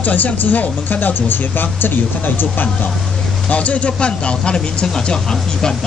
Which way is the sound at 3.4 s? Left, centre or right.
Left.